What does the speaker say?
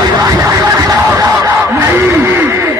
नहीं।